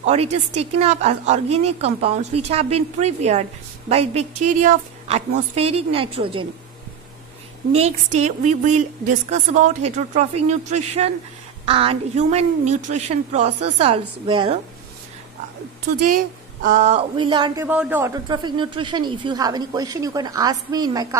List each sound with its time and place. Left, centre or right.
0.0 s a woman's voice: right
7.7 s a woman's voice: right
16.6 s speech: right